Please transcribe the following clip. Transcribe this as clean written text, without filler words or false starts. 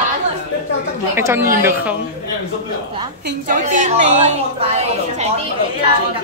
Em cho nhìn được không? Hình trái tim này. Trái tim.